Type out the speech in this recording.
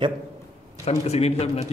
Yep. Sam kesini Sam nanti.